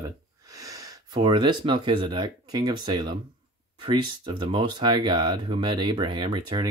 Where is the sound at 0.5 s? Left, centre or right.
Centre.